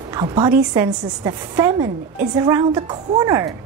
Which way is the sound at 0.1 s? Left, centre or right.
Centre.